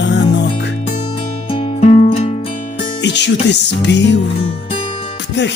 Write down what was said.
Ранок і чути спів.